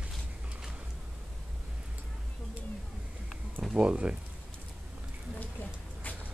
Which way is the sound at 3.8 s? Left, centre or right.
Right.